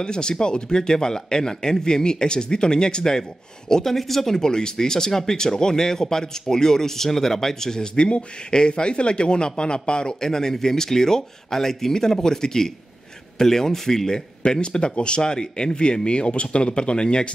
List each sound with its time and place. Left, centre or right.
0.0 s speech: left